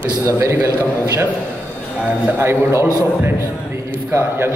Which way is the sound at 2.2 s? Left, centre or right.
Right.